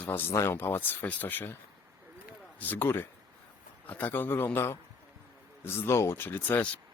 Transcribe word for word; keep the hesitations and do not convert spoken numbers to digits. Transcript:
Z Was znają pałac w Fajstosie z góry. A tak on wyglądał z dołu, czyli co jest.